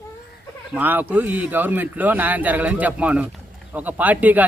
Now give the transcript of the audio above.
మాకు ఈ గవర్నమెంట్లో న్యాయం జరగాలని చెప్పమాను. ఒక పార్టీగా.